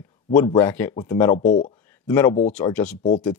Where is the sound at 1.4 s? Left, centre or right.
Left.